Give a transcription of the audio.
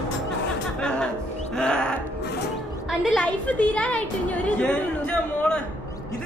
എന്റെ ലൈഫ് തീരാനായിട്ട് ഇനി ഒരു എന്റെ മോളെ. ഇത്.